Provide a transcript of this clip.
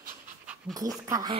Giscala.